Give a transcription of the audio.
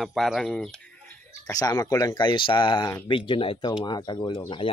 Parang kasama ko lang kayo sa video na ito, mga kagulong. Ayan.